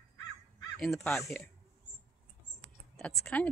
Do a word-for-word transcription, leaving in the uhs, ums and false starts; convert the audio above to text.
in the pot here. That's kind of